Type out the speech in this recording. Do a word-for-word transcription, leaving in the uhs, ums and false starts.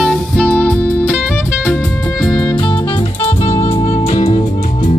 (no speech)